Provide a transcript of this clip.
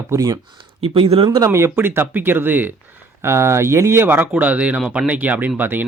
புரியும். இப்போ இதிலிருந்து நம்ம எப்படி தப்பிக்கிறது, எலியே வரக்கூடாது நம்ம பண்ணைக்கு அப்படின்னு பார்த்தீங்கன்னா.